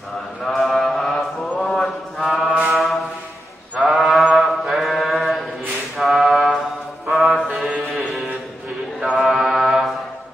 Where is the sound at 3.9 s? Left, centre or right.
Centre.